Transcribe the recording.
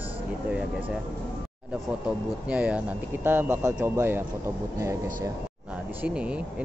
gitu ya guys ya. Ada foto boothnya ya, nanti kita bakal coba ya foto boothnya ya guys ya. Nah, di sini.